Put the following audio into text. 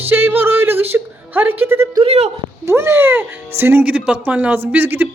Şey var öyle, ışık hareket edip duruyor. Bu ne? Senin gidip bakman lazım. Biz gidip